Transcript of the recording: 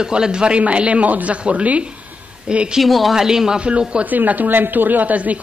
וכל הדברים האלה מאוד זכור לי. הקימו אוהלים, אפילו קוצים, נתנו להם טוריות, אז.